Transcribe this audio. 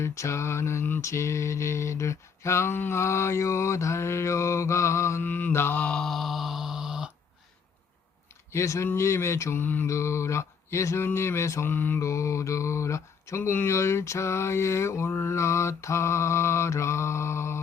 열차는 진리를 향하여 달려간다. 예수님의 종들아, 예수님의 성도들아, 천국열차에 올라타라.